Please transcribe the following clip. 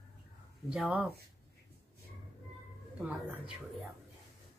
जाओ, तुम्हार घर छोड़ी आवले।